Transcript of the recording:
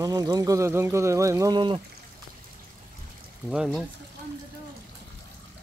No, no, don't go there, don't go there. No, no, no. No, no.